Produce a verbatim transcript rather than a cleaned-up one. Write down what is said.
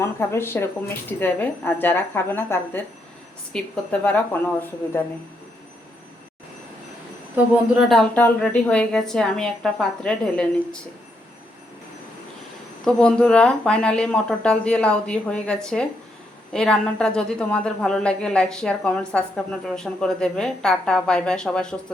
খাবে সেরকম মিষ্টি দেবে, আর যারা খাবে না তাদের স্কিপ করতে পারো, কোনো অসুবিধা নেই। তো বন্ধুরা, ডালটা অলরেডি হয়ে গেছে, আমি একটা পাত্রে ঢেলে নিচ্ছি। তো বন্ধুরা, ফাইনালি মটর ডাল দিয়ে লাউ দিয়ে হয়ে গেছে। এই রান্নাটা যদি তোমাদের ভালো লাগে like, share, comment, subscribe, notification করে দেবে। Tata, bye bye, সবাই সুস্থ।